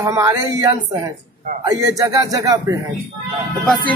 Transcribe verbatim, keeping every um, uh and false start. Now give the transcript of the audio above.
हमारे ही अंश हैं और ये जगह जगह पे हैं। तो बस।